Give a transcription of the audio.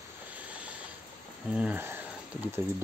Это где-то видно.